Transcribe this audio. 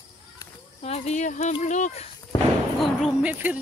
अभी हम लोग रूम में फिर।